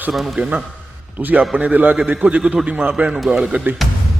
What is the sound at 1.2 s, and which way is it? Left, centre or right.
A man's voice, right.